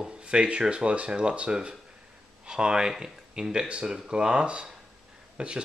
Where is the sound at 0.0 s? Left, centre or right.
Right.